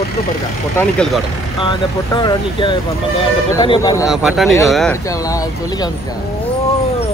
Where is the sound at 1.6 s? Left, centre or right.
Centre.